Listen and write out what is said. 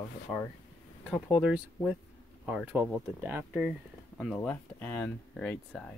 Our cup holders with our 12-volt adapter on the left and right side.